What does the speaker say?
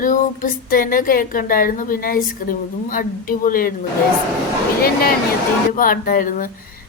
ഒരു പിസ്തേന്റെ കേക്ക് ഉണ്ടായിരുന്നു, പിന്നെ ഐസ്ക്രീം. ഇതും അടിപൊളിയായിരുന്നു ഗൈസ്. പിന്നെ എന്റെ അനിയത്തിന്റെ പാട്ടായിരുന്നു.